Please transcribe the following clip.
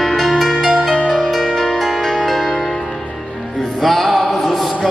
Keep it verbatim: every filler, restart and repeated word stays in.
If I was a